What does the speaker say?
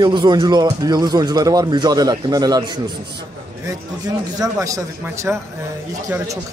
Yıldız oyuncuları var. Mücadele hakkında neler düşünüyorsunuz? Evet, bugün güzel başladık maça. İlk yarı çok